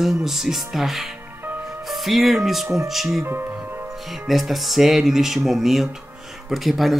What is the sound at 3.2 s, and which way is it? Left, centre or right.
Music, right.